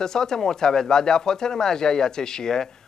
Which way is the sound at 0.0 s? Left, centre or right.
Centre.